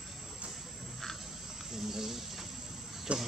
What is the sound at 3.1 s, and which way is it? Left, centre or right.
Speech, right.